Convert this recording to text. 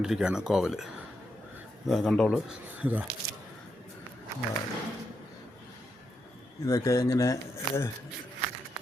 ഇരിക്കുകയാണ് കോവൽ. ഇതാ കണ്ടോളൂ. ഇതാ ഇതൊക്കെ ഇങ്ങനെ.